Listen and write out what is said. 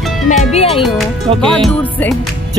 मैं भी आई हूँ बहुत दूर से।